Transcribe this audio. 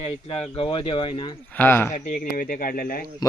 इथला गवा देव आहे ना, त्याच्यासाठी एक नैवेद्य काढलेला आहे.